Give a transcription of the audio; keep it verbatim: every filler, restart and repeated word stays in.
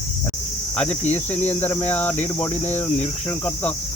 આજે પીએચસીની અંદર મેં આ ડેડ બોડીને નિરીક્ષણ કરતા.